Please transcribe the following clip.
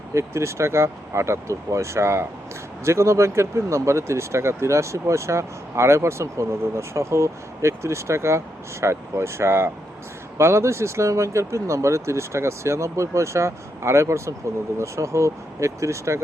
31 টাকা 78 পয়সা। যে কোনো ব্যাংকের পিন নাম্বারে 30 টাকা 83 পয়সা, 2.5% প্রণোদনা সহ 31 টাকা 60 পয়সা। বাংলাদেশ ইসলামী ব্যাংকের পিন নাম্বারে 30 টাকা 96 পয়সা, 2.5% প্রণোদনা সহ 31 টাকা।